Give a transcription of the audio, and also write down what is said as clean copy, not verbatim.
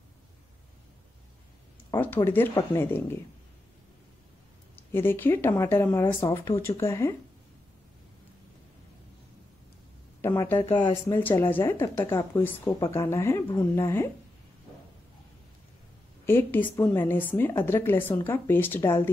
और थोड़ी देर पकने देंगे। ये देखिए टमाटर हमारा सॉफ्ट हो चुका है। टमाटर का स्मेल चला जाए तब तक आपको इसको पकाना है, भूनना है। 1 टीस्पून मैंने इसमें अदरक लहसुन का पेस्ट डाल दिया।